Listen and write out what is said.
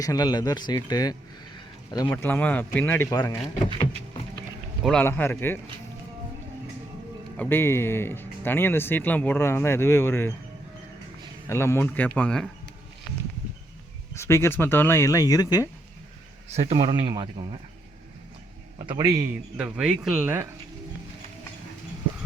Leather சீட்டு. அது மட்டும் இல்லாமல் பின்னாடி பாருங்கள், அவ்வளோ அழகாக இருக்குது. அப்படி தனியாக அந்த சீட்லாம் போடுறதா இருந்தால் இதுவே ஒரு நல்ல அமௌண்ட் கேட்பாங்க. ஸ்பீக்கர்ஸ் மற்றவெல்லாம் எல்லாம் இருக்குது. செட்டு மட்டும் நீங்கள் மாற்றிக்கோங்க. மற்றபடி இந்த வெஹிக்கிளில்.